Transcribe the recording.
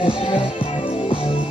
(no speech)